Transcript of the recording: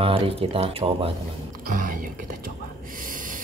Mari kita coba teman-teman. Ayo kita coba.